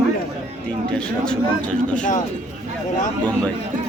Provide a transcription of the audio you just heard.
তিনটা 750 দর্শক, বোম্বাই।